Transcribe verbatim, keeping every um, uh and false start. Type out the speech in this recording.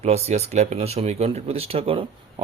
Clausius ক্ল্যাপেরন সমীকরণটি প্রতিষ্ঠা করো।